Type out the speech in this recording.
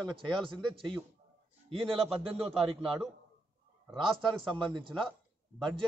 చేయాల్సిందే చెయ్యు. ఈ నెల 18వ తారీఖు నాడు రాష్ట్రానికి సంబంధించిన బడ్జెట్.